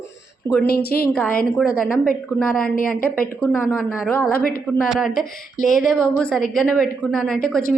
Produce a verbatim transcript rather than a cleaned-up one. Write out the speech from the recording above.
గుడి నుంచి. ఇంకా ఆయన కూడా దండం పెట్టుకున్నారా అండి అంటే పెట్టుకున్నాను అన్నారు. అలా పెట్టుకున్నారా అంటే లేదే బాబు సరిగ్గానే పెట్టుకున్నాను అంటే కొంచెం.